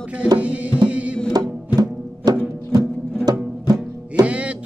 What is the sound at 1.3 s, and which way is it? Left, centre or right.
Music, right.